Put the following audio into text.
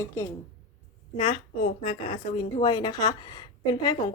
เก่ง นะ โอ้มากับอัศวินถ้วยนะคะ เป็นไพ่ของ